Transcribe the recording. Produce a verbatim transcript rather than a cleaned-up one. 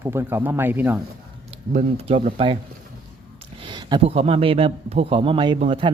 ผู้เพิ่นเขามาใหม่พี่น้อง เบิ่งจบแล้วไป อ่ะผู้เขามาใหม่ผู้เขามาใหม่เบิ่งท่าน